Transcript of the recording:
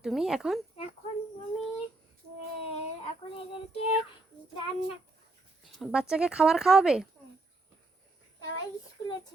তুমি এখন? এখন আমি এখন এদেরকে রান্না বাচ্চাকে খাবার খাওয়াবে? সবাই স্কুলে।